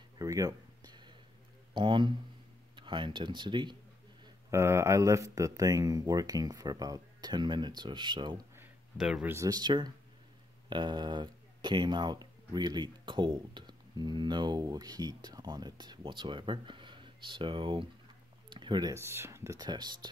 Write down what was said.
Here we go. On high intensity. I left the thing working for about 10 minutes or so. The resistor came out really cold, no heat on it whatsoever. So here it is, the test.